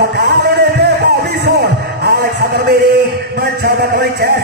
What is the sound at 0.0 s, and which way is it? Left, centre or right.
Music, right.